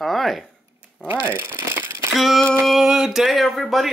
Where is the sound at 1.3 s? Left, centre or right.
Right.